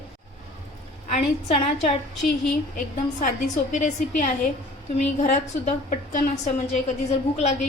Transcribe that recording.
आणि चणा चाटची ही एकदम साधी सोपी रेसिपी आहे. तुम्ही घरातसुद्धा पटकन असं म्हणजे कधी जर भूक लागली.